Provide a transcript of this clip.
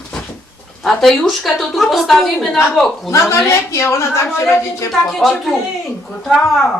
A tę juszkę to tu postawimy na boku, no nie? Na nalepie, ona tam się będzie ciepło. Tu takie O, tu. Ciepleńko, tak.